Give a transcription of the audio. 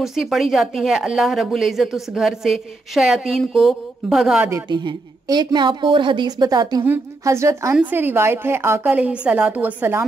कुर्सी पढ़ी जाती है, अल्लाह रब्बुल इज़्ज़त उस घर से शयातीन को भगा देते हैं। एक मैं आपको और हदीस बताती हूँ। हज़रत अनस से रिवायत है, आका अलैहि सलातु वस्सलाम।